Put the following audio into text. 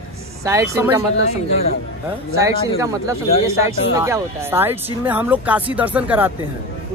Site scene का मतलब समझाइए। साइट सीन का मतलब समझाइए, साइट सीन में क्या होता है? साइट सीन में हम लोग काशी दर्शन कराते हैं।